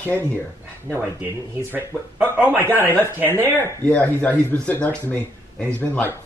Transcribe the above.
Ken here. No, I didn't. He's right. Oh my God, I left Ken there? Yeah, he's been sitting next to me, and he's been like